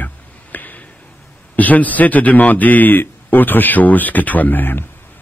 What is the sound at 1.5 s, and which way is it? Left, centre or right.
A man's voice, left.